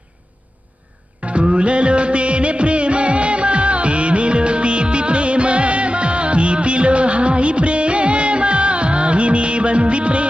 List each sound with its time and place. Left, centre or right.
1.2 s music of bollywood: right